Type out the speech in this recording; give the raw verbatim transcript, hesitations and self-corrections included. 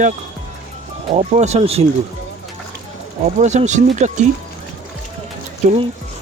Operation সিন্দুর। Operation সিন্দুরটা কী, চলুন।